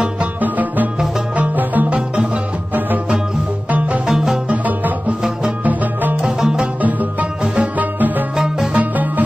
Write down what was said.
(no speech)